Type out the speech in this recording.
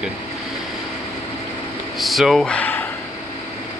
Good. So.